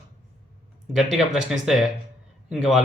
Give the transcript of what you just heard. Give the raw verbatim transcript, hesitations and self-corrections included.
గట్టిగా ప్రశ్నిస్తే ఇంకా వాళ్ళు.